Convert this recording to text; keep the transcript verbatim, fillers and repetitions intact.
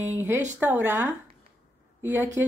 Em restaurar e aqui